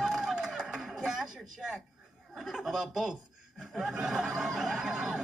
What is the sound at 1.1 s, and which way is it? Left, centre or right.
Snicker, centre.